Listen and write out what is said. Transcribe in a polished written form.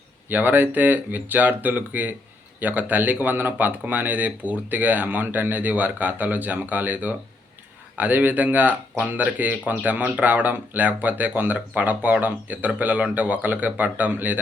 ఎవరైతే విద్యార్థులకి ఈ యొక్క తల్లికి వందనం పథకం అనేది పూర్తిగా అమౌంట్ అనేది వారి ఖాతాలో జమ కాలేదు, అదేవిధంగా కొందరికి కొంత అమౌంట్ రావడం, లేకపోతే కొందరికి పడకపోవడం, ఇద్దరు పిల్లలు ఉంటే ఒకరికి పడడం, లేదా.